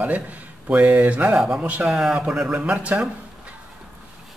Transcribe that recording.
¿Vale? Pues nada, vamos a ponerlo en marcha.